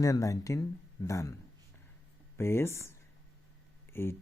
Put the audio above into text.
And 19 done. Page 8.